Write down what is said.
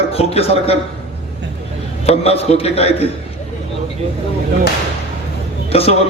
खोके सरकार, 50 खोके काय ते कसं?